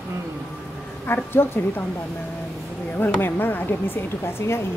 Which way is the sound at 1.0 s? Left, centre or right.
Left.